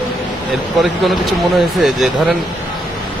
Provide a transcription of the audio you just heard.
এরপরে কি কোনো কিছু মনে হয়েছে যে ধরেন?